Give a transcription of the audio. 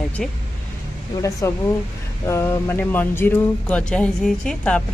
ଏଗୁଡ଼ା ସବୁ ମାନେ ମଞ୍ଜିରୁ ଗଜା ହେଇଯାଇଛି। ତାପରେ।